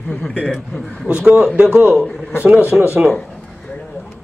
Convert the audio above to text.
उसको देखो, सुनो सुनो सुनो।